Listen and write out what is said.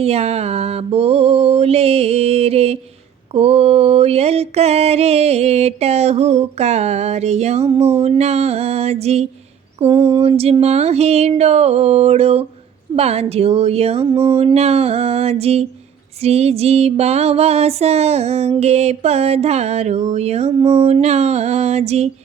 બોલે રે. કોયલ કરે ટહુકાર યમુનાજી, કુંજમાં હિંડોળો બાંધ્યો યમુનાજી. શ્રીજી બાવા સંગે પધારો યમુનાજી.